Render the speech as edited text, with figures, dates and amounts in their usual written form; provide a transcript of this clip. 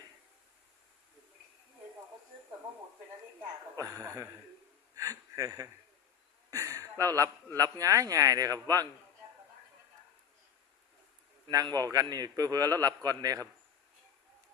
เห็นเขาก็ซื้อแต่ว่าหมุนเป็นนาฬิกาของ เราหลับหลับง่ายง่ายเลยครับว่าง นั่งบอกกันนี่เผลอๆแล้วหลับก่อนเลยครับ